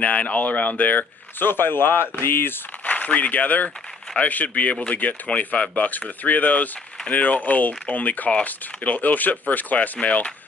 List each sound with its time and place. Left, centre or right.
0.0 s speech: left
2.8 s speech: left